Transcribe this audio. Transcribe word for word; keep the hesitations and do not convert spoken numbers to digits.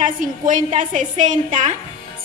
cincuenta, sesenta.